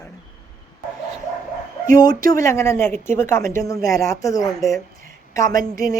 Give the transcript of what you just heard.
യൂട്യൂബിൽ അങ്ങനെ നെഗറ്റീവ് കമൻറ്റൊന്നും വരാത്തത് കൊണ്ട് കമൻറ്റിന്.